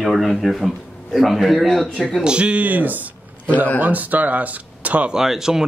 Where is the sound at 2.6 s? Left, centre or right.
Right.